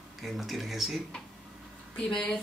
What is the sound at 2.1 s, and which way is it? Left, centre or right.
Speech, left.